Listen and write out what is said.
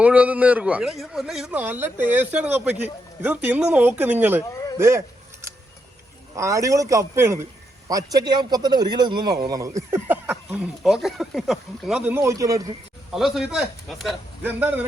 മുഴുവൻ തിന്ന് തീർക്കുക. എടാ, ഇത് പൊന്നെ, ഇത് നല്ല ടേസ്റ്റാണ് കപ്പയ്ക്ക്. ഇത് തിന്ന് നോക്ക് നിങ്ങള്. ദേ അടിപൊളി കപ്പയാണിത്. പച്ചക്ക് ഞാൻ ഇപ്പൊ തന്നെ 1 കിലോ തിന്നാ തോന്നണത്. ഓക്കെ, നിങ്ങൾ തിന്ന് നോക്കിയോ മേടിച്ചു. ഹലോ സുഹിത്തേ, ഇതെന്താണ്?